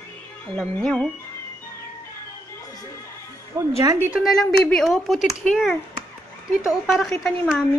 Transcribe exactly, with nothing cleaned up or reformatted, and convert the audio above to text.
Alam niya, oh. Oh, dyan. Dito na lang, baby. Oh, put it here. Dito, oh, para kita ni Mami.